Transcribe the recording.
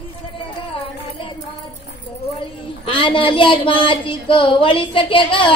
आणल्या माझी कवळी सखे ग.